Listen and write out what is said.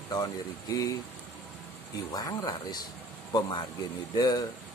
Ton iriki iwang raris pamargin Ida.